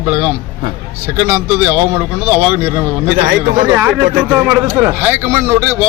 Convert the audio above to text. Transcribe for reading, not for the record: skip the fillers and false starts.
Belgaum. Second ಹಂತದ ಯಾವಾಗ ಮಾಡ್ಕೊಂಡು ಅವಾಗ ನಿರ್ಣಯ. ಹೈಕಮಾಂಡ್ ನೋಡ್ರಿ.